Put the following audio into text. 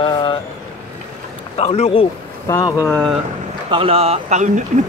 Par l'euro, par une